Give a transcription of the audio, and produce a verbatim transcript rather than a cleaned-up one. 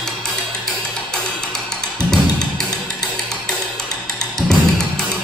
(no speech)